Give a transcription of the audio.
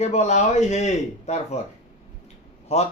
বলা হয় হে। তারপর।